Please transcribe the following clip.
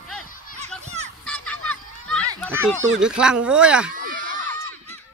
ទូចទូចនេះខ្លាំងវើយអា។